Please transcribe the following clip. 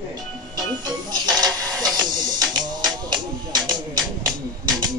同时他要做这个，哦，考虑一下，对。